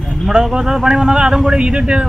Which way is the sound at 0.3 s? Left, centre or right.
Centre.